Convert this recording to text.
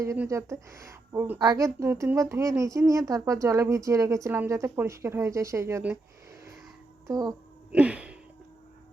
জন্য যাতে আগে দু তিনবার ধুয়ে নিয়েছি, নিয়ে তারপর জলে ভিজিয়ে রেখেছিলাম যাতে পরিষ্কার হয়ে যায় সেই জন্যে। তো।